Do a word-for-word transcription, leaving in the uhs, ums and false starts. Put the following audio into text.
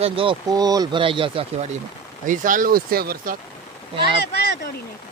જો ફૂલ ભરાઈ ગયા છે આખી વાડીમાં. હજી ચાલુ જ છે વરસાદ. પાળે પાળે તોડી નાખ્યો.